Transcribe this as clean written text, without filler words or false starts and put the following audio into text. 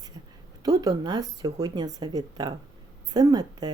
Хто до нас сьогодні завітав? Це метелик.